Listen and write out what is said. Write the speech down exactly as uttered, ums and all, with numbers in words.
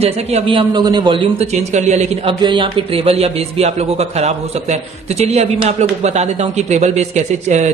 जैसा कि अभी हम लोगों ने वॉल्यूम तो चेंज कर लिया, लेकिन अब जो है यहाँ पे ट्रेबल या बेस भी आप लोगों का खराब हो सकता है। तो चलिए अभी मैं आप लोगों को बता देता हूँ कि ट्रेबल बेस कैसे।